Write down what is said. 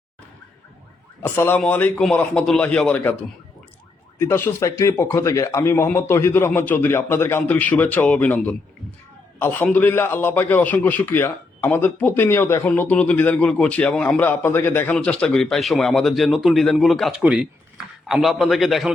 আসসালামু আলাইকুম রহমতুল্লাহি আবরকাত। তিতাস শুজ ফ্যাক্টরির পক্ষ থেকে আমি মোহাম্মদ তৌহিদুর রহমান চৌধুরী আপনাদেরকে আন্তরিক শুভেচ্ছা ও অভিনন্দন। আলহামদুলিল্লাহ, আল্লাহ পাকের অসংখ্য শুক্রিয়া। আমাদের প্রতিনিয়ত এখন নতুন নতুন ডিজাইনগুলো করছি এবং আমরা আপনাদেরকে দেখানোর চেষ্টা করি প্রায় সময়। আমাদের যে নতুন ডিজাইনগুলো কাজ করি, আমরা আপনাদেরকে দেখানোর।